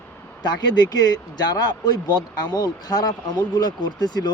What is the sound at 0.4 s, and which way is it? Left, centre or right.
Speech, left.